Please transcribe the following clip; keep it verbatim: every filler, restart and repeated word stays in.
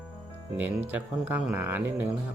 เหรียญจะค่อนข้างหนานิดนึงนะครับ